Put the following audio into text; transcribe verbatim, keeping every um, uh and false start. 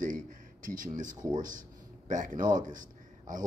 Teaching this course back in August. I hope.